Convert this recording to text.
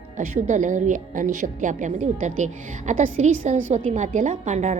अशुद्ध लहरी आणि शक्ती आपल्यामध्ये उतरते. आता श्री सरस्वती मातेला पांढरा.